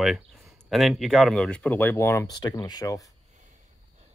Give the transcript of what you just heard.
And then you got them though. Just put a label on them, stick them on the shelf.